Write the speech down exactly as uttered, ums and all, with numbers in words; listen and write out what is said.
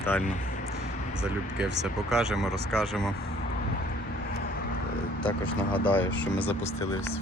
Детально залюбки все покажемо, розкажемо. Е, Також нагадаю, що ми запустили.